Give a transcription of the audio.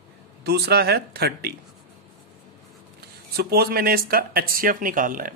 दूसरा है 30। सपोज मैंने इसका HCF निकालना है।